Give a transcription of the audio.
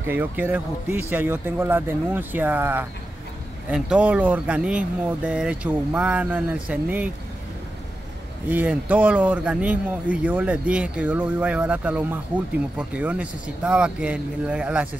Que yo quiero es justicia, yo tengo las denuncias en todos los organismos de derechos humanos, en el CENIC y en todos los organismos, y yo les dije que yo lo iba a llevar hasta lo más último porque yo necesitaba que el asesino